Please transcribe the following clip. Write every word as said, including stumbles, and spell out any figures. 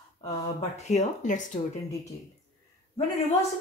Uh, but here, let's do it in detail. When a reversible